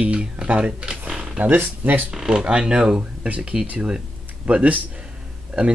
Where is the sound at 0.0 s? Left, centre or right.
Centre.